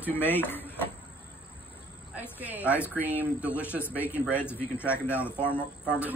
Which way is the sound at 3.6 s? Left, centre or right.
Centre.